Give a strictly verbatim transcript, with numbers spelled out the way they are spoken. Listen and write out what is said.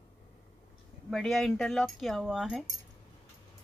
बढ़िया इंटरलॉक किया हुआ है।